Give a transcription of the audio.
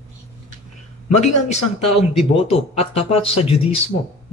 Maging ang isang taong deboto at tapat sa Judaismo.